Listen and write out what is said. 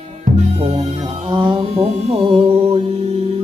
봉양봉노이.